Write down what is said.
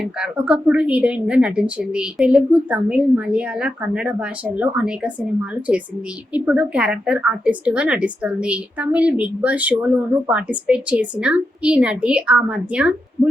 శంకర్ ఒకప్పుడు హీరోయిన్ గా నటించింది. తెలుగు, తమిళ్, మలయాళ, కన్నడ భాషల్లో అనేక సినిమాలు చేసింది. ఇప్పుడు క్యారెక్టర్ ఆర్టిస్ట్ గా నటిస్తోంది. తమిళ్ బిగ్ బాస్ షోలోనూ పార్టిసిపేట్ చేసిన ఈ నటి ఆ మధ్య.